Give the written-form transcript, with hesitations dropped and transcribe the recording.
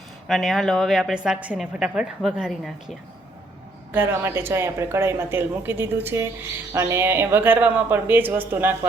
અને હાલો, હવે આપણે શાક છે ને ફટાફટ વઘારી નાખીએ. વઘારવા માટે જો અહીં આપણે કઢાઈમાં તેલ મૂકી દીધું છે અને એ વઘારવામાં પણ બે જ વસ્તુ નાખવા.